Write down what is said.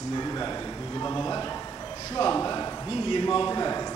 İsimlerini verdiğim uygulamalar şu anda 1026 merkez.